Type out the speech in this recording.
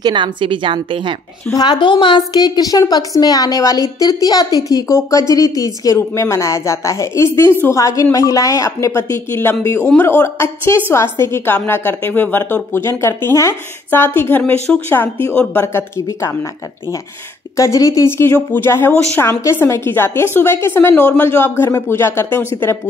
के नाम से भी जानते हैं। भादो मास के कृष्ण पक्ष में आने वाली तृतीया तिथि को कजरी तीज के रूप में मनाया जाता है। इस दिन सुहागिन महिलाएं अपने पति की लंबी उम्र और अच्छे स्वास्थ्य की कामना करते हुए व्रत और पूजन करती हैं। साथ ही घर में सुख, शांति और बरकत की भी कामना करती हैं। कजरी तीज की जो पूजा है वो शाम के समय की जाती है। सुबह के समय नॉर्मल जो आप घर में पूजा करते हैं उसी तरह।